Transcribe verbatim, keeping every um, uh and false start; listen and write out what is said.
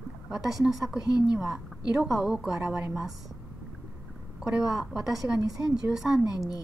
私の作品には色が多く現れます。これは私がにせんじゅうさんねんに。